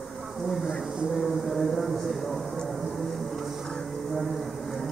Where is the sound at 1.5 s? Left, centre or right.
Centre.